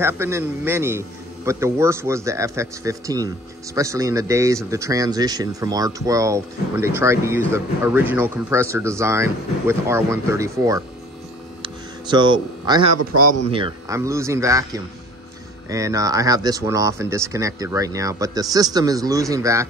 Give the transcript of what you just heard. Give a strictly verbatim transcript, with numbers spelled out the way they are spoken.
Happened in many, but the worst was the F X fifteen, especially in the days of the transition from R twelve when they tried to use the original compressor design with R one thirty-four. So I have a problem here. I'm losing vacuum, and uh, I have this one off and disconnected right now, but the system is losing vacuum.